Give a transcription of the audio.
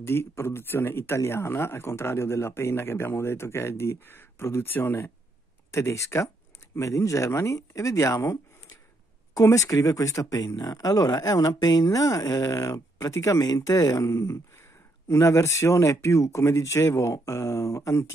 Di produzione italiana, al contrario della penna che abbiamo detto che è di produzione tedesca, made in Germany, e vediamo come scrive questa penna. Allora, è una penna praticamente una versione più, come dicevo, antica.